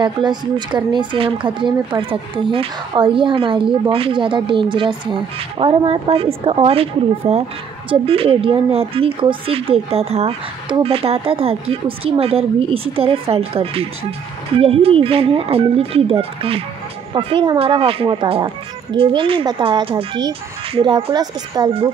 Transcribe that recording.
Miraculous use करने से हम खतरे में पड़ सकते हैं और ये हमारे लिए बहुत ही ज़्यादा डेंजरस है। और हमारे पास इसका और एक प्रूफ है, जब भी एड्रियन नैटली को सिक देखता था तो वो बताता था कि उसकी मदर भी इसी तरह फेल्ट करती थी। यही रीज़न है एमिली की डेथ का। और फिर हमारा हॉकमॉथ आया। गेब्रियल ने बताया था कि miraculous spell book.